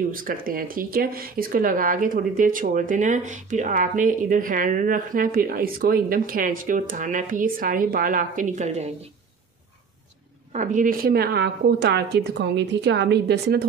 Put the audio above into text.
Use करते हैं, ठीक है। इसको लगा के थोड़ी देर छोड़ देना है, फिर आपने इधर हैंड रखना है, फिर इसको एकदम खींच के उतारना है, फिर ये सारे बाल आपके निकल जाएंगे। अब ये देखिए मैं आपको उतार के दिखाऊंगी, ठीक है। आपने इधर से ना।